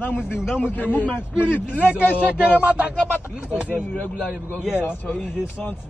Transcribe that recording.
That Muslim move my spirit. Leke shekere mata. You used to see him regularly because Yes, he's a son to.